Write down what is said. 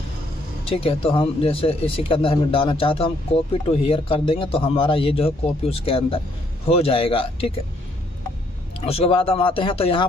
ठीक है। तो हम जैसे इसी के अंदर हमें डालना चाहते हैं, हम copy to here कर देंगे तो हमारा ये जो है कॉपी उसके अंदर हो जाएगा, ठीक है। उसके बाद हम आते हैं तो यहाँ।